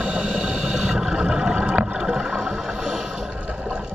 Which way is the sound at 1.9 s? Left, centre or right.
Centre.